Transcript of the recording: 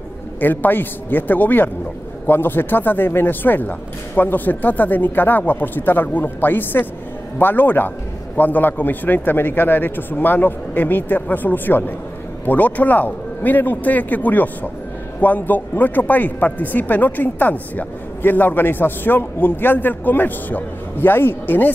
El país y este gobierno, cuando se trata de Venezuela, cuando se trata de Nicaragua, por citar algunos países, valora cuando la Comisión Interamericana de Derechos Humanos emite resoluciones. Por otro lado, miren ustedes qué curioso, cuando nuestro país participa en otra instancia, que es la Organización Mundial del Comercio, y ahí en